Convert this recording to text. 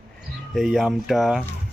এই আমটা।